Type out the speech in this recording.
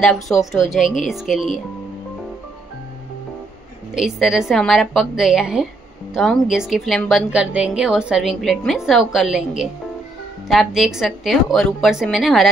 Soft हो जाएंगे इसके लिए। तो इस तरह से हमारा पक गया है। तो हम गैस की फ्लेम बंद कर देंगे और सर्विंग प्लेट में सर्व कर लेंगे। तो आप देख सकते हो। और ऊपर से मैंने हरा